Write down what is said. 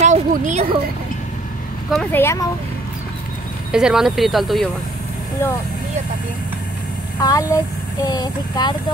Estados Unidos. ¿Cómo se llama? Es hermano espiritual tuyo, va. No, mío también. Alex, Ricardo.